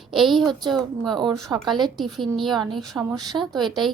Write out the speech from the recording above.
এই হচ্ছে ওর সকালের টিফিন নিয়ে অনেক সমস্যা, তো এটাই।